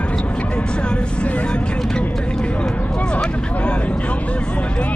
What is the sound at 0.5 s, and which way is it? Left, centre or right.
Vehicle, left.